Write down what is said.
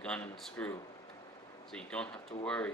Gun and screw, so you don't have to worry.